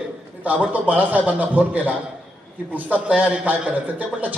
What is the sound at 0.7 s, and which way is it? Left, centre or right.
A man's voice, right.